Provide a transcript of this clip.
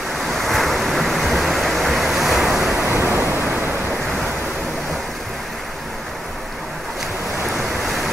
(no speech)